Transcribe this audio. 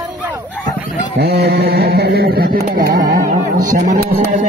ସେମାନେ।